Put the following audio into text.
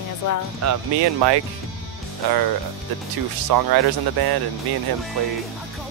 As well. Me and Mike are the two songwriters in the band, and me and him played.